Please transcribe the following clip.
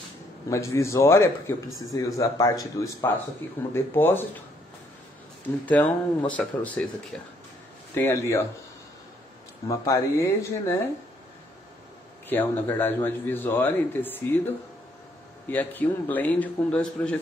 Uma divisória, porque eu precisei usar parte do espaço aqui como depósito. Então, vou mostrar pra vocês aqui, ó. Tem ali, ó, uma parede, né? Que é, na verdade, uma divisória em tecido. E aqui um blend com dois projetores.